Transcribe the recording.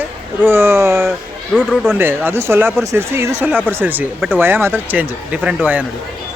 Root ಒಂದೇ. ಅದು ಸೊಲ್ಲಾಪುರ ಸಿರ್ಸಿ, ಇದು ಸೊಲ್ಲಾಪುರ ಸಿರ್ಸಿ. ಬಟ್ ವಯ ಮಾತ್ರ ಚೇಂಜ್, ಡಿಫ್ರೆಂಟ್ ವಯ ನೋಡಿ.